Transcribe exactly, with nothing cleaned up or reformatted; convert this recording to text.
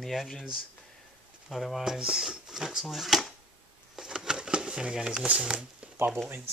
The edges. Otherwise, excellent. And again, he's missing the bubble inside.